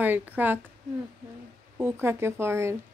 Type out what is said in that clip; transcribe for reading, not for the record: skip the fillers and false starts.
Forehead crack. Who crack your forehead?